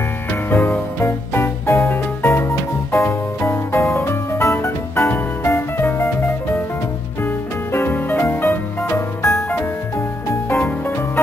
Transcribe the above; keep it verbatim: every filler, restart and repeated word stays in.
(no speech)